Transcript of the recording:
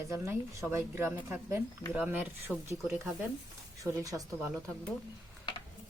ভেজাল নাই। সবাই গ্রামে থাকবেন, গ্রামের সবজি করে খাবেন, শরীর স্বাস্থ্য ভালো থাকবো।